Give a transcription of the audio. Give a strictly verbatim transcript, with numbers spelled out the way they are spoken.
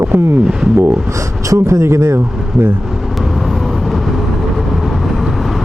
조금 뭐 추운 편이긴 해요. 네.